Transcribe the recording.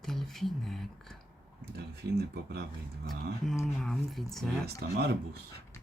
Delfinek. Delfiny po prawej dwa. No mam, widzę. Jest tam arbuz.